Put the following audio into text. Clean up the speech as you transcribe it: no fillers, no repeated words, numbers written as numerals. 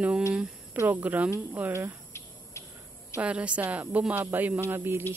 Nung program or para sa bumaba yung mga bili.